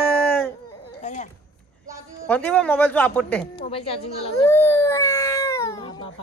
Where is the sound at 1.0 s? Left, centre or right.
Left.